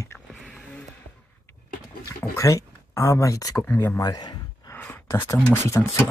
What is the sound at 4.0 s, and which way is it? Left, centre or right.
Speech, left.